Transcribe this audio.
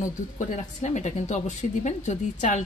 দুধ করে রাখছিলাম, এটা কিন্তু অবশ্যই দিবেন। যদি চাল।